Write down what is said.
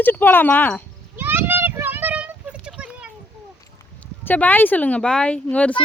குளிச்சுட்டு போகலாமா? சரி பாய் சொல்லுங்க. பாய். இங்கே ஒரு.